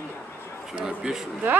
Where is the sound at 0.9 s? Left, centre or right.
Centre.